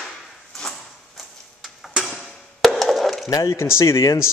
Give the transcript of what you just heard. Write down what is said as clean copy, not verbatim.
Now you can see the inside.